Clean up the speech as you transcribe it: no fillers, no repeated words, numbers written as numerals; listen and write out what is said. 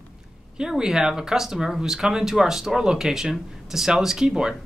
Here we have a customer who's come into our store location to sell his keyboard.